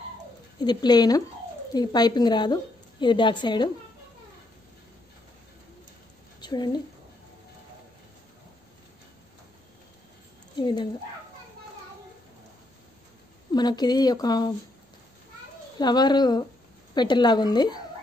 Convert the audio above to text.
ఇది ప్లెయిన్, ఇది పైపింగ్ రాదు. ఇది బ్యాక్ సైడ్ చూడండి, ఈ విధంగా మనకి ఇది ఒక ఫ్లవర్ పెటల్ లాగా ఉంది.